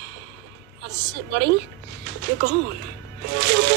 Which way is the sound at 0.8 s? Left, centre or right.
Right.